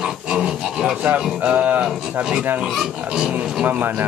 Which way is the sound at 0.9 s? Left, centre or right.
Right.